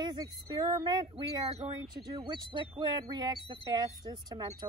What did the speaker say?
Today's experiment, we are going to do which liquid reacts the fastest to Mentos.